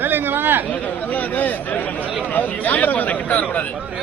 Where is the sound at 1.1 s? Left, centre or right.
Left.